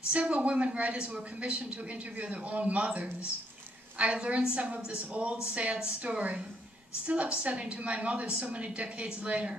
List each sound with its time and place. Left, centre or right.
0.1 s a woman's voice: right